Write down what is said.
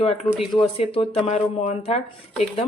આટલું ઢીલું હશે તો જ તમારો મોહનથાળ એકદમ.